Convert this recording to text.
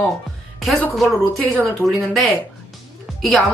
계속 그걸로 로테이션을 돌리는데 이게.